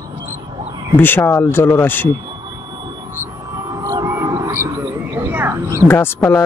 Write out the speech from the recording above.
বিশাল জলরাশি, গাছপালা।